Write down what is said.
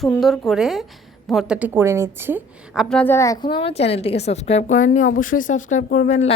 সুন্দর করে ভর্তাটি করে নিচ্ছি। আপনারা যারা এখনও আমার চ্যানেলটিকে সাবস্ক্রাইব করেননি অবশ্যই সাবস্ক্রাইব করবেন।